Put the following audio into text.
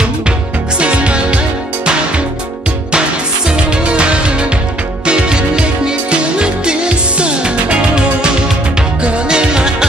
'Cause all my life I've been looking for someone who could make me feel like this. Oh, girl, in my